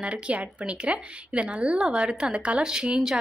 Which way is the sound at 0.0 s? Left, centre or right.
Right.